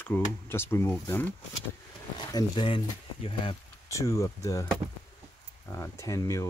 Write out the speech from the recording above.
Screw, just remove them, and then you have two of the 10 mil.